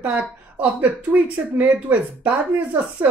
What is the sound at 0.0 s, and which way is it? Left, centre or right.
Speech, right.